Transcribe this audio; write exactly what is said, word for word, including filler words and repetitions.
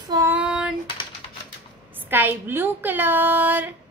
Font, sky blue color.